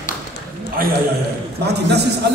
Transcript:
Ah, ja, ja, ja. Martin, das ist alles.